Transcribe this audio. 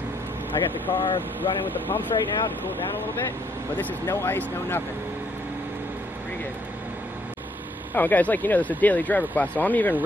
I got the car running with the pumps right now to cool down a little bit, but this is no ice, no nothing. Pretty good. Oh, guys, like you know, this is a daily driver class, so I'm even